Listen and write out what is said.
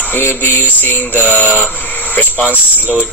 We will be using the response load.